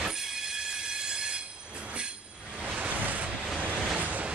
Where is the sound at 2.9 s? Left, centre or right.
Right.